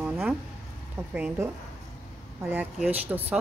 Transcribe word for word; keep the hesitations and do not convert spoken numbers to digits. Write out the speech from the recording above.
Tá vendo? Olha aqui, eu estou só.